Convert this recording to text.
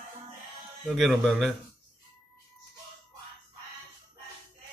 Go get him, Bernadette.